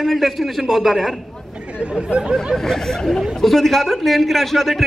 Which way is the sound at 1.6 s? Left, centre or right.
Right.